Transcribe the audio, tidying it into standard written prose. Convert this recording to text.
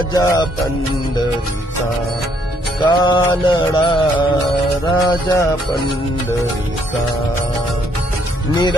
राजा पंढरीचा Kannada, राजा पंढरीचा.